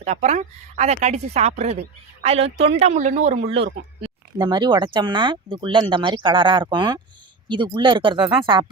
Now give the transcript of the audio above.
அதுக்கப்புறம் அதை கடித்து சாப்பிட்றது. அதில் வந்து தொண்டை முள்ளுன்னு ஒரு முள் இருக்கும். இந்த மாதிரி உடச்சோம்னா இதுக்குள்ளே இந்த மாதிரி கலராக இருக்கும். இதுக்குள்ளே இருக்கிறத தான்.